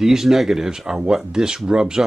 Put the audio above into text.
These negatives are what this rubs up.